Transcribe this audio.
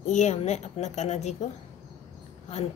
ये हमने अपना कान्हा जी को।